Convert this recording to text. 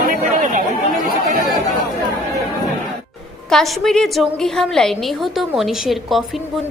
কাশ্মীরে জঙ্গি হামলায় নিহত মনীষের কফিনবন্দি।